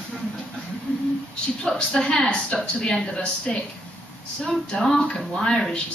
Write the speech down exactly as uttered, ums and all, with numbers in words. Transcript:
She plucks the hair stuck to the end of her stick. So dark and wiry, she